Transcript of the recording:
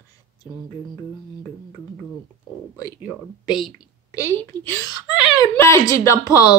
Oh my god, baby, baby. I imagine the